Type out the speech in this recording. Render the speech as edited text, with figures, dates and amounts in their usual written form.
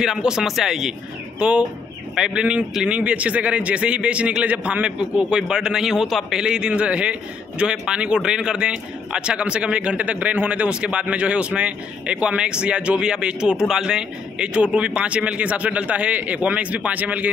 फिर हमको समस्या आएगी। तो पाइपलाइनिंग क्लीनिंग भी अच्छे से करें। जैसे ही बेच निकले, जब फार्म में कोई बर्ड नहीं हो तो आप पहले ही दिन है जो है पानी को ड्रेन कर दें। अच्छा कम से कम 1 घंटे तक ड्रेन होने दें। उसके बाद में जो है उसमें एक्वामैक्स या जो भी आप H2O2 डाल दें। H2O2 भी 5 ml के हिसाब से डलता है, एक्वामैक्स भी 5 ml के।